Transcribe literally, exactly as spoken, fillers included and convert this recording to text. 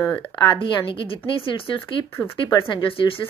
आधी, यानी कि जितनी सीट्स थी उसकी फिफ्टी परसेंट जो सीट्स।